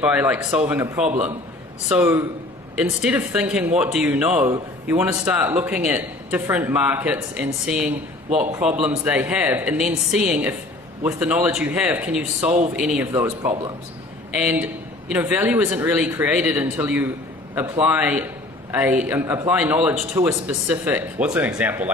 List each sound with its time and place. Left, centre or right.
0.0 s speech: centre